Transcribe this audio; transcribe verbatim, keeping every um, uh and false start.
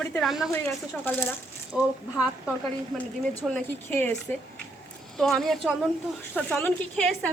বাড়িতে রান্না হয়ে গেছে সকালবেলা, ও ভাত তরকারি মানে ডিমের ঝোল নাকি খেয়ে এসছে। তো আমি আর চন্দন, তো চন্দন কি খেয়ে এসছে?